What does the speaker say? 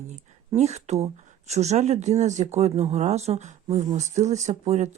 Ніхто. Чужа людина, з якою одного разу ми вмостилися поряд.